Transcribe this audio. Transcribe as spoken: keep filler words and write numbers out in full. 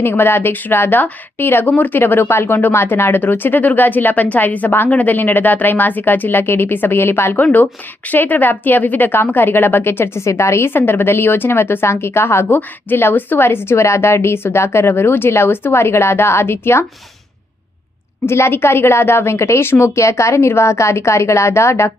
ನಿಗಮದ ಅಧ್ಯಕ್ಷರಾದ ಟಿ ರಘುಮೂರ್ತಿರವರು ಪಾಲ್ಗೊಂಡು ಮಾತನಾಡಿದರು. ಚಿತ್ರದುರ್ಗ ಜಿಲ್ಲಾ ಪಂಚಾಯಿತಿ ಸಭಾಂಗಣದಲ್ಲಿ ನಡೆದ ತ್ರೈಮಾಸಿಕ ಜಿಲ್ಲಾ ಕೆಡಿಪಿ ಸಭೆಯಲ್ಲಿ ಪಾಲ್ಗೊಂಡು ಕ್ಷೇತ್ರ ವ್ಯಾಪ್ತಿಯ ವಿವಿಧ ಕಾಮಗಾರಿಗಳ ಬಗ್ಗೆ ಚರ್ಚಿಸಿದ್ದಾರೆ. ಈ ಸಂದರ್ಭದಲ್ಲಿ ಯೋಜನೆ ಮತ್ತು ಸಾಂಖ್ಯಿಕ ಹಾಗೂ ಜಿಲ್ಲಾ ಉಸ್ತುವಾರಿ ಸಚಿವರಾದ ಡಿ ಸುಧಾಕರ್ ಅವರು, ಜಿಲ್ಲಾ ಉಸ್ತುವಾರಿಗಳಾದ ಆದಿತ್ಯ, ಜಿಲ್ಲಾಧಿಕಾರಿಗಳಾದ ವೆಂಕಟೇಶ್, ಮುಖ್ಯ ಕಾರ್ಯನಿರ್ವಾಹಕ ಅಧಿಕಾರಿಗಳಾದ ಡಾ.